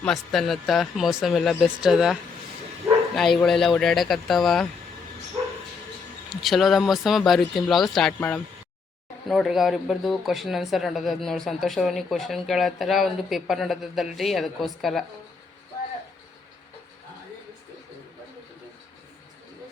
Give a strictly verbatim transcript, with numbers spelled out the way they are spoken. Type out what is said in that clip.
ಮಸ್ತ್ ಅನ್ನತ್ತ ಮೌಸಮ್ ಎಲ್ಲ ಬೆಸ್ಟ್ ಅದ. ನಾಯಿಗಳೆಲ್ಲ ಓಡಾಡಕತ್ತಾವ. ಚಲೋ ಅದ ಮೌಸಮ. ಬರ್ರಿ, ಬ್ಲಾಗ್ ಸ್ಟಾರ್ಟ್ ಮಾಡಮ್. ನೋಡ್ರಿ, ಅವ್ರಿಬ್ಬರದು ಕ್ವಶನ್ ಆನ್ಸರ್ ನಡದದ ನೋಡಿ. ಸಂತೋಷ್ ಅವನಿಗೆ ಕ್ವಶನ್ ಕೇಳತ್ತಾರ. ಒಂದು ಪೇಪರ್ ನಡದದಲ್ರಿ, ಅದಕ್ಕೋಸ್ಕರ.